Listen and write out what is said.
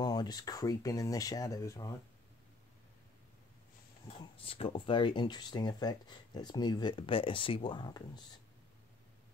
Are, just creeping in the shadows, right? It's got a very interesting effect. Let's move it a bit and see what happens.